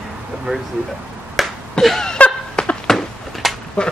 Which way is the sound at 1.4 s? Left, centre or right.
Centre.